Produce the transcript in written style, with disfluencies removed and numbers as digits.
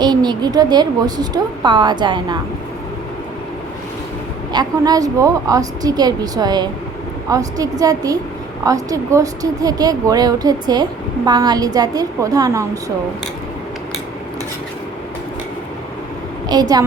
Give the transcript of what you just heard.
এই নেগ্রিটোদের বৈশিষ্ট্য পাওয়া যায় না। এখন আসবো অস্ট্রিকের বিষয়ে। অস্ট্রিক জাতি, অস্ট্রিক গোষ্ঠী থেকে গড়ে উঠেছে বাঙালি জাতির প্রধান অংশ। এই যে।